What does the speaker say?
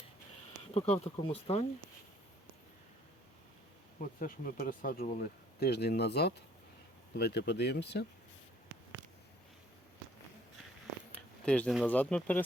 Поки в такому стані. Оце, що ми пересаджували тиждень назад. Давайте подивимося. Тиждень назад ми пересаджували.